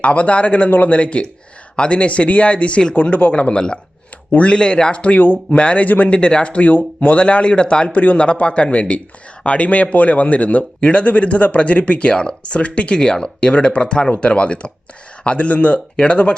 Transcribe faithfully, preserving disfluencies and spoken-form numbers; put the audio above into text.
അവതാരകൻ എന്നുള്ള നിലയ്ക്ക് അതിനെ ശരിയായ ദിശയിൽ കൊണ്ടുപോകണമെന്നല്ല, ഉള്ളിലെ രാഷ്ട്രീയവും മാനേജ്മെൻറ്റിൻ്റെ രാഷ്ട്രീയവും മുതലാളിയുടെ താല്പര്യവും നടപ്പാക്കാൻ വേണ്ടി അടിമയെപ്പോലെ വന്നിരുന്ന് ഇടതുവിരുദ്ധത പ്രചരിപ്പിക്കുകയാണ്, സൃഷ്ടിക്കുകയാണ് ഇവരുടെ പ്രധാന ഉത്തരവാദിത്തം. അതിൽ നിന്ന് ഇടതുപക്ഷ.